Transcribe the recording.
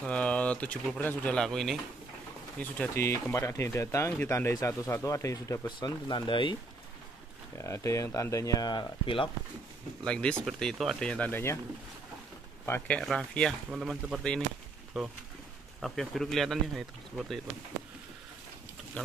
70% sudah laku ini. Ini sudah di kemarin ada yang datang, ditandai satu-satu, ada yang sudah pesan, ditandai. Ya, ada yang tandanya pilok like this seperti itu, ada yang tandanya pakai rafia teman-teman seperti ini. Tuh, rafia biru kelihatannya itu seperti itu.